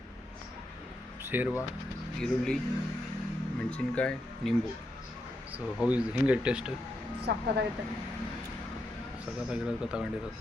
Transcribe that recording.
ಸೇರುವ, ಈರುಳ್ಳಿ, ಮೆಣಸಿನ್ಕಾಯಿ, ನಿಂಬು. So how is, ಹೆಂಗೆ ಟೇಸ್ಟ್? ಸಕ್ಕತ್ತಾಗೈತೆ. ಸಖತ್ತಾಗಿರೋದಕ್ಕೆ ತಗೊಂಡಿರೋದು.